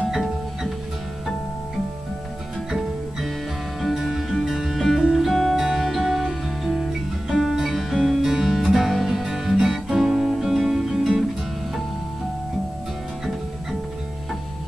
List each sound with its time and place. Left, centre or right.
3.8 s music: centre